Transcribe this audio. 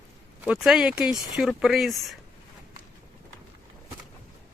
Оце якийсь сюрприз.